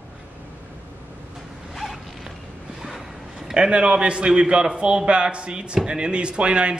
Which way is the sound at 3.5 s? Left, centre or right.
Right.